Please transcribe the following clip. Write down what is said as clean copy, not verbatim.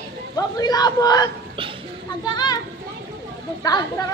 Wag ilabot! Aga ah! Taas na.